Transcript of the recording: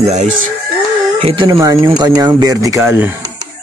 Guys, ito naman yung kanyang vertical.